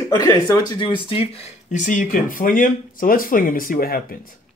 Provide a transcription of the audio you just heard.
Okay, so what you do with Steve, you see you can fling him. So let's fling him and see what happens.